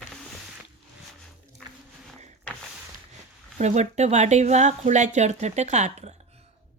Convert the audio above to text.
இப்படி விட்டு வடிவாக குழைச்சி எடுத்துட்டு காட்டுறேன்.